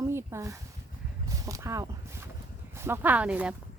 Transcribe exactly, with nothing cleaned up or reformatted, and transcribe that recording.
มีดมา บักพร้าว บักพร้าวนี่แหละ